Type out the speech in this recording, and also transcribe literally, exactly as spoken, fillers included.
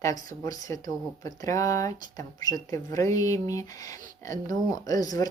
Так, собор Святого Петра, чи там пожити в Римі. Ну,